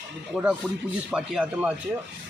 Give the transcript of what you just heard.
গোটা 20-25 party item আছে।